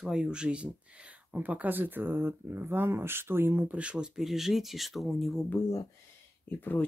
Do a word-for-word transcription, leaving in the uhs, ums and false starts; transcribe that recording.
Свою жизнь. Он показывает вам, что ему пришлось пережить и что у него было и прочее.